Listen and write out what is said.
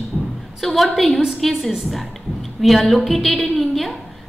So what the use case is that we are located in India.